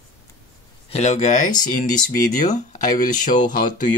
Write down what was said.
Hello guys, in this video, I will show how to